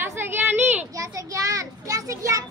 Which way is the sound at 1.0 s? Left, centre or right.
Right.